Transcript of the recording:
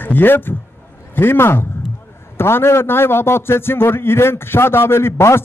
Եվ հիմա տղաները նաև ապացուցեցին, որ իրենք շատ ավելի բարձր։